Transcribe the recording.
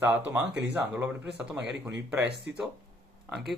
Ma anche Lisandro l'avrei prestato magari con il prestito, anche.